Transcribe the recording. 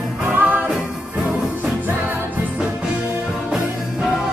Hearted, don't you try just a little bit more.